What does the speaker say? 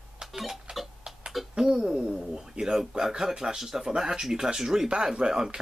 Ooh, you know, colour clash and stuff like that. Attribute clash was really bad.